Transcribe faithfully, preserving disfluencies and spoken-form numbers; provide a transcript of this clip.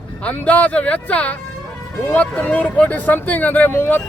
ಅಂದಾಜು ವೆಚ್ಚ ಮೂವತ್ತ್ ಮೂರು ಕೋಟಿ ಸಮಥಿಂಗ್, ಅಂದ್ರೆ ಮೂವತ್ತು.